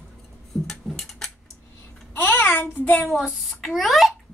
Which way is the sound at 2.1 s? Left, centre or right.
Left.